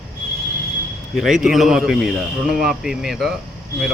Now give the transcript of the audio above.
ఈ రైతు రుణమాఫీ మీద. రుణమాఫీ మీద మీరు.